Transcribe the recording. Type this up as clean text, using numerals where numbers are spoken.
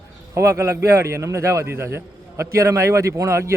1.25 કલાક બેહાડી અને અમને જવા દીધા છે. અત્યારે અમે આવ્યાથી 10:45.